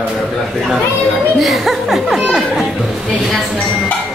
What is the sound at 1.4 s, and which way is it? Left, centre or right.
A child's voice, centre.